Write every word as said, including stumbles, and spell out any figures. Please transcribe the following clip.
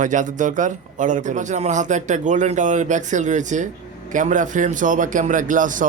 হয়। যাদের দরকার অর্ডার করুন। আমার হাতে একটা গোল্ডেন কালারের ব্যাকসেল রয়েছে, ক্যামেরা ফ্রেম সহ বা ক্যামেরা গ্লাস সহ।